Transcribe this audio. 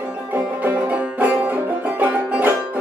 (no speech)